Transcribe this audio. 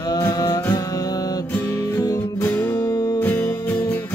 Aking buhay.